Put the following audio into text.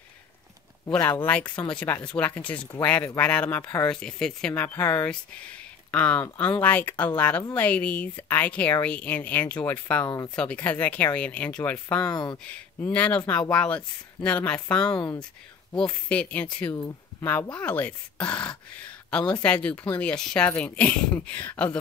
What I like so much about this, what I can just grab it right out of my purse. It fits in my purse. Unlike a lot of ladies, I carry an Android phone. So because I carry an Android phone, none of my wallets, none of my phones will fit into my wallets. Ugh. Unless I do plenty of shoving of the